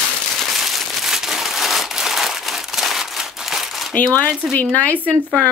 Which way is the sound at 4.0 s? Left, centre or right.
Left.